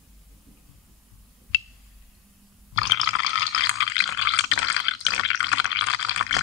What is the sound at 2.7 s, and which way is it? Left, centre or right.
Water, left.